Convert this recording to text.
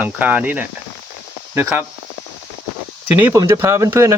ลังคานี่แหละ นะครับ ทีนี้ผมจะพาเพื่อนๆนะ